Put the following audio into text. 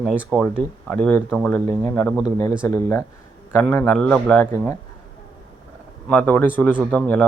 Nice quality, அடிவயிறு தொங்கல் இல்லைங்க, நடுமுதுகு நெரிசல் இல்லை, கண் நல்ல பிளாக்குங்க. மற்றபடி சுழி சுத்தம் எல்லாம்.